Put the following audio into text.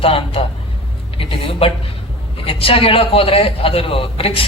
ಅಂತ ಇಟ್ಟಿದ್ದೀವಿ. ಬಟ್ ಹೆಚ್ಚಾಗಿ ಹೇಳಕ್ ಹೋದ್ರೆ ಅದರ ಬ್ರಿಕ್ಸ್.